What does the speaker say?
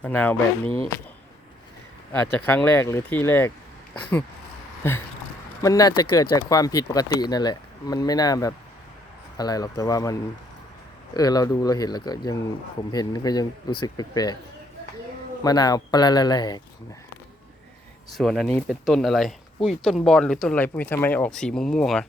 มะนาวแบบนี้ อาจจะครั้งแรกหรือที่แรก มันน่าจะเกิดจากความผิดปกตินั่นแหละ มันไม่น่าแบบอะไรหรอกแต่ว่ามัน เราดูเราเห็นแล้วก็ยังผมเห็นก็ยังรู้สึกแปลกๆมะนาวปลาแหลกนะ ส่วนอันนี้เป็นต้นอะไร ปุ้ยต้นบอนหรือต้นอะไรปุ้ยทำไมออกสีม่วงๆอ่ะ